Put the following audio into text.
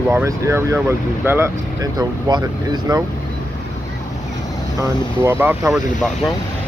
Orange area was developed into what it is now. And the Baobab Towers in the background.